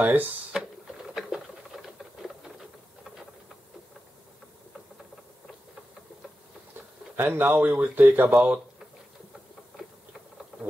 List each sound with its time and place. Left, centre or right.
0.0 s speech: right
0.5 s printer: centre
1.1 s patter: centre
7.2 s speech: right